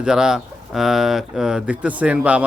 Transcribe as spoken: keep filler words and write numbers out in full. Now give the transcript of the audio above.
যারা আহ, আহ, দেখতেছেন বা।